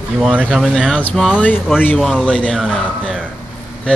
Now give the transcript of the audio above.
You want to come in the house, Molly, or do you want to lay down out there?